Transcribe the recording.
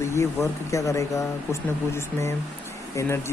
ये वर्क क्या करेगा, कुछ ना कुछ इसमें एनर्जी।